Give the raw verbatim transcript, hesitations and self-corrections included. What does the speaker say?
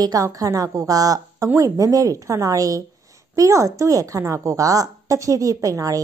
ကောင်ခန္ဓာကိုယ်ကအငွေ့မဲမဲတွေထွက်လာတယ်။ပြီးတော့သူ့ရဲ့ခန္ဓာကိုယ်ကတဖြည်းဖြည်းပိန်လာတယ်။